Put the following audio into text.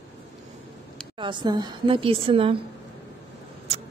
Прекрасно написано.